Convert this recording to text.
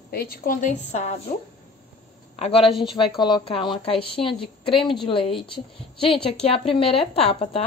Leite condensado. Agora a gente vai colocar uma caixinha de creme de leite. Gente, aqui é a primeira etapa, tá?